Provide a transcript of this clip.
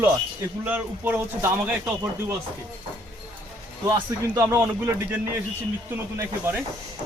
এগুলোর উপরে হচ্ছে ধামাকা একটা অফার দিব আজকে। তো আজকে কিন্তু আমরা অনেকগুলো ডিজাইন নিয়ে এসেছি নিত্য নতুন একেবারে।